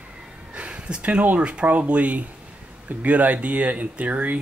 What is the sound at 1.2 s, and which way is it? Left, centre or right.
Speech, right.